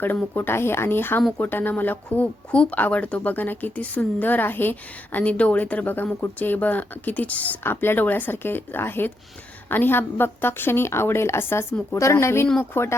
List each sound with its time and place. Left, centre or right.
0.3 s a woman's voice: left
7.6 s a woman's voice: left
11.9 s a woman's voice: left